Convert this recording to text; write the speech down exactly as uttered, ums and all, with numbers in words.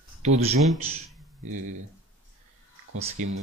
Todos juntos eh, conseguimos.